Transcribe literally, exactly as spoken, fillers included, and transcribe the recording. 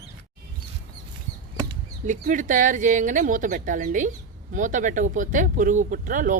Liquid తయారు చేయంగానే మూత పెట్టాలండి. మూత పెట్టకపోతే పురుగు పుట్ర లో.